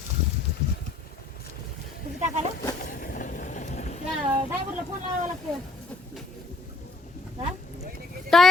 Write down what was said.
किती टाकायला? त्या ड्रायव्हरला फोन लावावा लागतो. हा?